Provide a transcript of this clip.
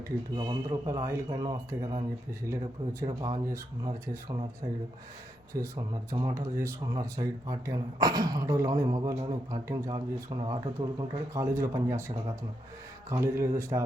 ఇటు 100 రూపాయలు ఆయిల్ కన్నా వస్తాయి కదా అని చెప్పేసి వెళ్ళేటప్పుడు వచ్చేటప్పుడు ఆన్ చేసుకుంటున్నారు, సైడ్ చేసుకుంటున్నారు, జొమాటోలు చేసుకుంటున్నారు. Side part time ఆటోలోని మొబైల్లోని part time job చేసుకున్నారు. ఆటో తోలుకుంటాడు, కాలేజీలో పనిచేస్తాడు ఒక అతను, కాలేజీలో ఏదో స్టాఫ్.